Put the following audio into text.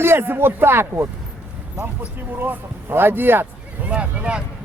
Лезь вот так вот. Там пусті ворота. Молодец. Вилазь, вилазь.